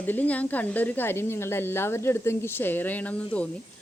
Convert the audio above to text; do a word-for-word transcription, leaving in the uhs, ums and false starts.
അതിൽ ഞാൻ കണ്ടൊരു കാര്യം നിങ്ങളുടെ എല്ലാവരുടെ അടുത്തും എനിക്ക് ഷെയർ ചെയ്യണമെന്ന് തോന്നി.